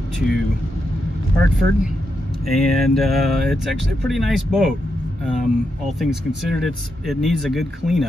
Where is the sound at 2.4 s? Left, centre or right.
Centre.